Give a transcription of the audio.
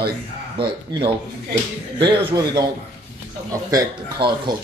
But you know, the bears really don't affect the car culture.